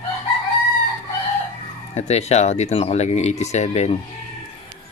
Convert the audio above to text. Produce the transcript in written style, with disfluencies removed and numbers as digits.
Ito siya, oh, dito nakalagay yung 87.